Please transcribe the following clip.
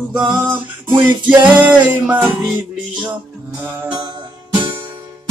Mwen fyè e m ap viv li jan pa.